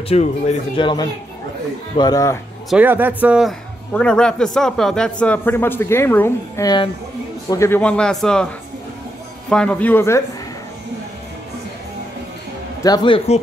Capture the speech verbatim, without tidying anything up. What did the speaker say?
Too, ladies and gentlemen. But uh, so yeah, that's uh, we're gonna wrap this up. Uh, that's uh, pretty much the game room, and we'll give you one last uh, final view of it. Definitely a cool.